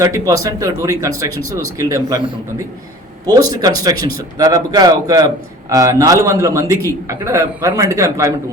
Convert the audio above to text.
30% during constructions skilled employment ఉంటుంది. Post constructions దాదాపుగా ఒక 400 మందికి అక్కడ పర్మనెంట్గా ఎంప్లాయ్మెంట్.